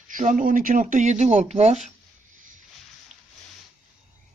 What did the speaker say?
Şu anda 12.7 volt var.